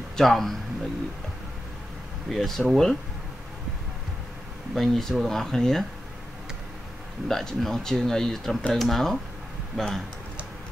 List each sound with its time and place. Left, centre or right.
0.2 s speech: centre
2.2 s speech: centre
4.7 s speech: centre
7.2 s speech: centre